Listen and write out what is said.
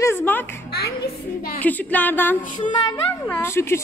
Bak. Hangisinden? Küçüklerden. Şunlardan mı? Şu küçük.